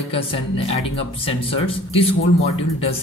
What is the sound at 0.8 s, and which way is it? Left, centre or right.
Speech, centre.